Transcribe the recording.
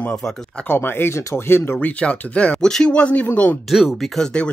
Motherfuckers. I called my agent, told him to reach out to them, which he wasn't even going to do because they were